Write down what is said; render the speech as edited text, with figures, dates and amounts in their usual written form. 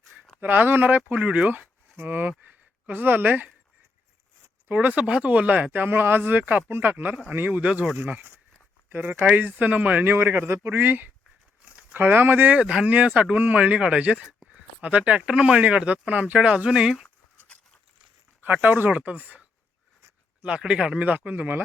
तर आज होणार आहे फुल व्हिडिओ. कसं झालं आहे, थोडंसं भात ओला आहे, त्यामुळं आज कापून टाकणार आणि उद्या झोडणार. तर काही जण मळणी वगैरे करतात. पूर्वी खळ्यामध्ये धान्य साठवून मळणी काढायचेत, आता ट्रॅक्टरनं मळणी काढतात. पण आमच्याकडे अजूनही खाटावर झोडतात, लाकडी खाट. मी दाखवून तुम्हाला.